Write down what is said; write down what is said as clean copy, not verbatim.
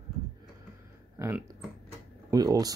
And we also